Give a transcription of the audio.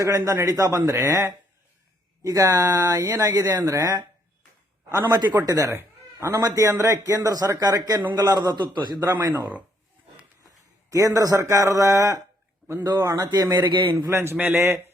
ಗಳಿಂದ ನಡೀತಾ ಬಂದರೆ ಈಗ ಏನಾಗಿದೆ ಅಂದರೆ ಅನುಮತಿ ಕೊಟ್ಟಿದ್ದಾರೆ. ಅನುಮತಿ ಅಂದರೆ ಕೇಂದ್ರ ಸರ್ಕಾರಕ್ಕೆ ನುಂಗಲಾರದ ತುತ್ತು ಸಿದ್ದರಾಮಯ್ಯನವರು. ಕೇಂದ್ರ ಸರ್ಕಾರದ ಒಂದು ಅಣತಿಯ ಮೇರೆಗೆ, ಇನ್ಫ್ಲುಯೆನ್ಸ್ ಮೇಲೆ.